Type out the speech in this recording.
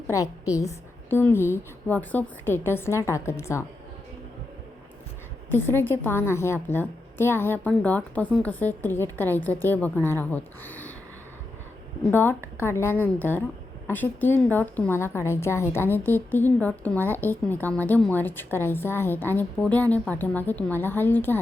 Practice तुम्ही WhatsApp स्टेटसला टाकत जा. तिसरं जे पान आहे आपलं ते आहे, आपण डॉटपासून कसं क्रिएट करायचं ते बघणार आहोत. डॉट काढल्यानंतर असे 3 डॉट तुम्हाला काढायचे आहेत आणि ते 3 डॉट तुम्हाला एकमेकांमध्ये मर्ज करायचे आहेत आणि पुढे आणि पाठीमागे तुम्हाला हलके.